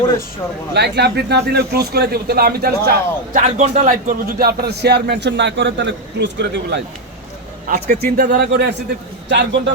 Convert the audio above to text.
Like update না দিলে close করে দেবো। তাহলে আমি তাহলে 4 ঘন্টা লাইভ করবো। যদি আপনারা শেয়ার মেনশন না করেন, তাহলে ক্লোজ করে দেবো লাইভ। আজকে চিন্তাধারা করে আসছি যে 4 ঘন্টা।